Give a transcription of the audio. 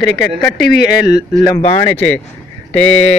طریقے کٹی وی ایہہ لمبان چ تے۔